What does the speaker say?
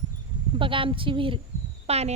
बघा आमची विहीर पाणी.